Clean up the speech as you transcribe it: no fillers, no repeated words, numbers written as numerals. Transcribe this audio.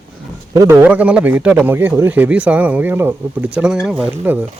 പിന്നെ ഡോറൊക്കെ നല്ല വെയിറ്റ് ആട്ടോ. നോക്കി, ഒരു ഹെവി സാധനം. നോക്കി കണ്ടോ, പിടിച്ചാലൊന്നും ഇങ്ങനെ വരില്ല അത്.